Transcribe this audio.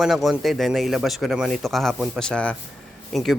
Ng konti dahil nailabas ko naman ito kahapon pa sa incubator.